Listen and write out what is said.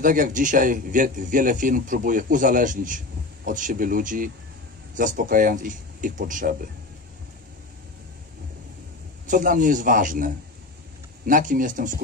Tak jak dzisiaj wiele firm próbuje uzależnić od siebie ludzi, zaspokajając ich potrzeby. Co dla mnie jest ważne? Na kim jestem skupiony?